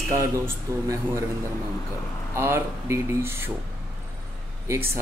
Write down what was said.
नमस्कार दोस्तों, मैं हूं अरविंदर मानकर। RDD show एक।